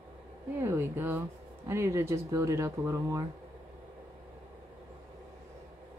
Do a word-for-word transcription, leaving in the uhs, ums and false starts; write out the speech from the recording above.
There we go. I needed to just build it up a little more.